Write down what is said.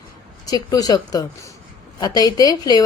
चिकटू शकतं. आता इथे फ्लेवर.